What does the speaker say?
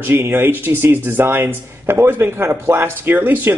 And you know, HTC's designs have always been kind of plasticky, or at least, you know,